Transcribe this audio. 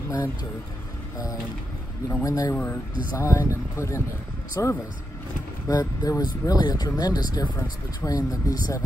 Or you know, when they were designed and put into service. But there was really a tremendous difference between the B-17.